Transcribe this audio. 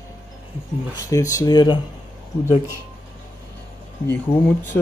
Ik moet nog steeds leren hoe dat ik die goed moet.